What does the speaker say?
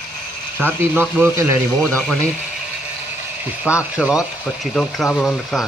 Sadly not working anymore, that one ain't. She sparks a lot, but she don't travel on the track.